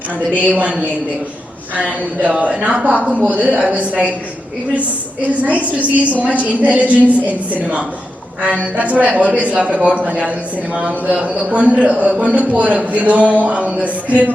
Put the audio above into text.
அந்த டே ஒன்லேருந்து. அண்ட் நான் பார்க்கும்போது I was like, it was nice to see so much intelligence in cinema, and that's what I've always loved about Malayalam cinema. அவங்க கொண்டு போகிற விதம், அவங்க ஸ்கிரிப்ட்.